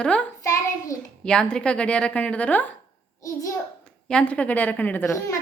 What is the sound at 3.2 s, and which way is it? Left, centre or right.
Speech, left.